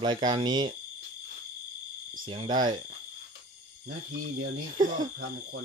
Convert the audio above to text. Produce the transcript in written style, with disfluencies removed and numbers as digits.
รายการนี้ เสียงได้ นาทีเดียวนี้ชอบทำคอน